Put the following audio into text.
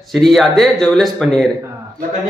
Shri Yadav jewellers पनेर। हाँ।